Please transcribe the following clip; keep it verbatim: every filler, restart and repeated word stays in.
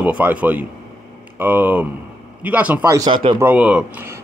A fight for you. Um, you got some fights out there, bro. Uh,